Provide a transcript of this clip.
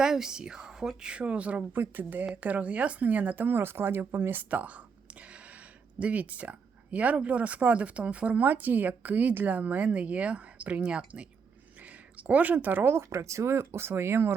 Вітаю всіх! Хочу зробити деяке роз'яснення на тему розкладів по містах. Дивіться, я роблю розклади в тому форматі, який для мене є прийнятний. Кожен таролог працює у своєму.